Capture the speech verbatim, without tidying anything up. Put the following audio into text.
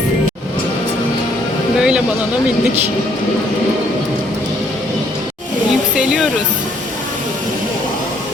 Böyle balona bindik. Yükseliyoruz.